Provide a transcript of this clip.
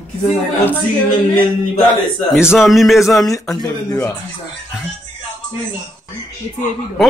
On diri menm menm li pa fè sa. Mezanmi, mezanmi, ann fè videyo a.